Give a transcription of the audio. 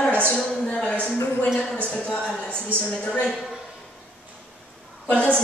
Una valoración muy buena con respecto al servicio del Metrorrey. ¿Cuál?